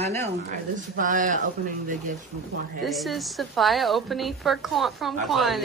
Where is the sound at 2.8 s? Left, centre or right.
Centre.